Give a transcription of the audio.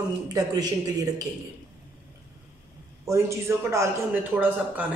हम डेकोरेशन के लिए रखेंगे। और इन चीज़ों को डाल के हमने थोड़ा सा पकाना।